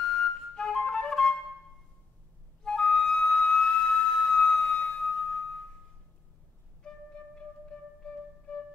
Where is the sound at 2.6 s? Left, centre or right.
Centre.